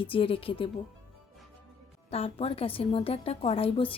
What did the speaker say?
ভিজিয়ে রেখে দেব। তারপর গ্যাসের মধ্যে একটা কড়াই বসিয়ে।